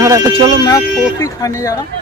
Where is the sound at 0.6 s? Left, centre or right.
Centre.